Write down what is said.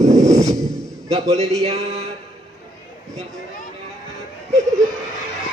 Nggak boleh lihat. Nggak boleh lihat.